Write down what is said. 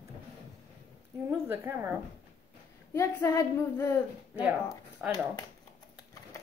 You moved the camera. Yeah, because I had to move the box. I know.